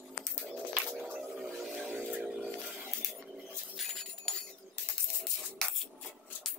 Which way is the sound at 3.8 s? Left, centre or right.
Centre.